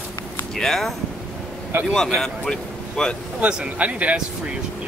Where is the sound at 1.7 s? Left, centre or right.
Right.